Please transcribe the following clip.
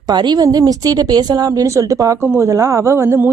பரி வந்து மிஸ்டிட்ட பேசலாம் அப்படின்னு சொல்லிட்டு பார்க்கும்போதெல்லாம் அவ வந்து